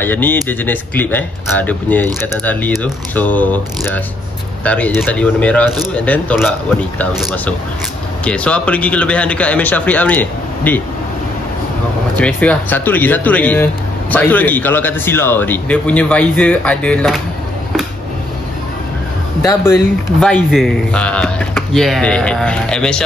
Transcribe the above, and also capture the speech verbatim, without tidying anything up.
Yang ni dia jenis clip eh. Ha, dia punya ikatan tali tu. So just tarik je tali warna merah tu and then tolak warna hitam tu masuk. Okay, so apa lagi kelebihan dekat M H R Free Arm ni? Di? Oh, macam biasa lah. Satu lagi, satu lagi. Satu visor. Lagi kalau kata silau di. Dia punya visor adalah double visor. Ha. Yeah. M H R.